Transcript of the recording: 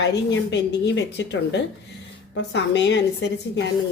അരി ഞാൻ പെൻഡിങ്ങിൽ വെച്ചിട്ടുണ്ട്. അപ്പോൾ സമയം അനുസരിച്ച് ഞാൻ